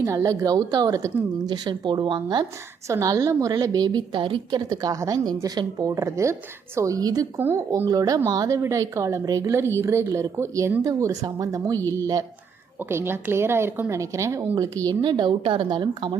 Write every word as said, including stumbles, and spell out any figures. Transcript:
நல்லா க்ரௌத் ஆகிறதுக்கு இந்த இன்ஜெக்ஷன் போடுவாங்க. ஸோ நல்ல முறையில் பேபி தரிக்கிறதுக்காக தான் இந்த இன்ஜெக்ஷன் போடுறது. ஸோ இதுக்கும் உங்களோட மாதவிடாய் காலம் ரெகுலர் இர்ரெகுலருக்கும் எந்த ஒரு சம்மந்தமும் இல்லை. ஓகேங்களா? கிளியராக இருக்கும்னு நினைக்கிறேன். உங்களுக்கு என்ன டவுட்டாக இருந்தாலும் கமெண்ட்.